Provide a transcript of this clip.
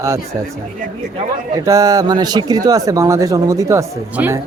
আচ্ছা আচ্ছা, এটা মানে স্বীকৃত আছে, বাংলাদেশ অনুমোদিত আছে, মানে?